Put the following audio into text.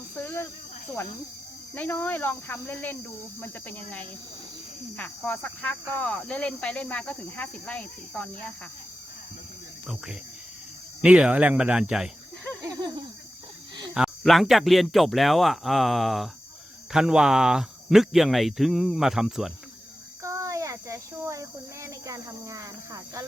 ซื้อสวน น้อยๆลองทำเล่นๆดูมันจะเป็นยังไง ค่ะ พอสักพักก็เล่นๆไปเล่นมาก็ถึง 50 ไร่ถึงตอนนี้ค่ะ โอเค นี่เหรอแรงบันดาลใจ อ่ะหลังจากเรียนจบแล้วอ่ะ ธันวานึกยังไงถึงมาทำสวน ก็อยากจะช่วยคุณแม่ในการทำงานค่ะ ก็